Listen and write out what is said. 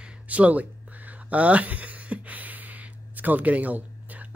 Slowly. It's called getting old.